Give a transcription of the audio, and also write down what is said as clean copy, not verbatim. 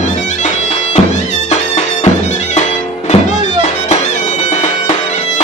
(no speech)